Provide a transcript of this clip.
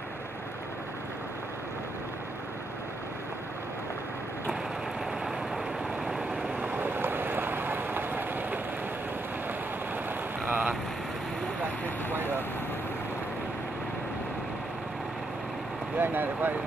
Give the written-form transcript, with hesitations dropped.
À. Quay được. Cái anh này quay.